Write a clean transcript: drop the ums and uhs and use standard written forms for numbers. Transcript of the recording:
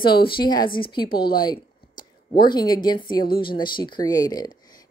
So she has these people like working against the illusion that she created.